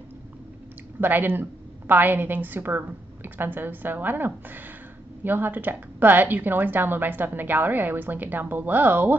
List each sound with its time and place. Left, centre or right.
1.0 s speech: right